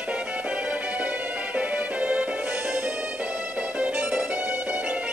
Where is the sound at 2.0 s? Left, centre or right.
Centre.